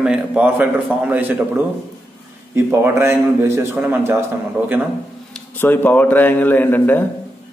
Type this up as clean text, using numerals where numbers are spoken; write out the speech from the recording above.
Power factor formula వేసేటప్పుడు ఈ power triangle base చేసుకుని మనం చేస్తాం అన్నమాట, ఓకేనా? సో ఈ పవర్ ట్రయాంగిల్ ఏంటంటే